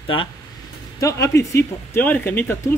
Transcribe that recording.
Tá? Então, a princípio, teoricamente, tá tudo